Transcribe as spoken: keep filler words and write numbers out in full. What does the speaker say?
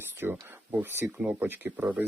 Бо всі кнопочки прорезинені.